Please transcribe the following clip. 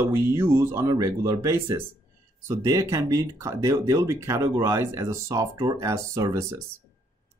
We use on a regular basis. So they will be categorized as a software as services.